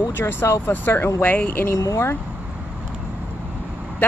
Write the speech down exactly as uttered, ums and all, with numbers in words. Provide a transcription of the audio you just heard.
Yourself a certain way anymore.